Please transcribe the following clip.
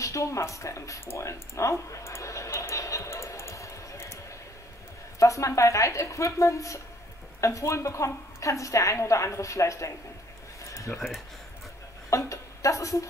Sturmmaske empfohlen. Ne? Was man bei Reitequipment empfohlen bekommt, kann sich der eine oder andere vielleicht denken. Und das ist ein